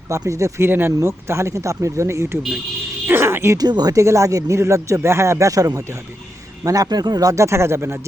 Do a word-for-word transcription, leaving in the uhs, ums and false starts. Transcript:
বা আপনি যদি ফিরে নেন মুখ, তাহলে কিন্তু আপনার জন্য ইউটিউব নয়। ইউটিউব হতে গেলে আগে নির্লজ্জ, বেহায়া, বেশরম হতে হবে, মানে আপনার কোনো লজ্জা থাকা যাবে না।